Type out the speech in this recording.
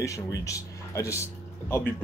I'll be